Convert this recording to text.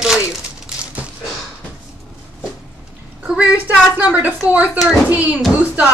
Believe. Career stats number to 413, Gustav.